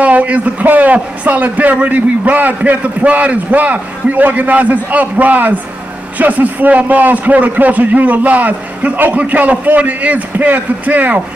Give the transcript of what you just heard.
Is the call. Solidarity we ride. Panther pride is why we organize this uprise. Justice for Ahmaud's Code of Culture utilized. Because Oakland, California is Panther Town.